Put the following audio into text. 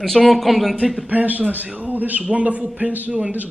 And someone comes and take the pencil and say, oh, this wonderful pencil and this